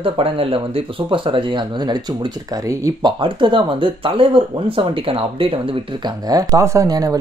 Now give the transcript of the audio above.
படங்கள்ல வந்து இப்போ சூப்பர் ஸ்டார் ரஜினிகாந்த் வந்து நடிச்சு முடிச்சிருக்காரு. இப்போ அடுத்ததான் வந்து தலைவர் 170க்கான அப்டேட்டை வந்து விட்டுருக்காங்க. தாசா ஞானவேல்.